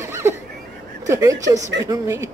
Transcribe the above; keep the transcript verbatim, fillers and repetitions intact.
Did it just mute me?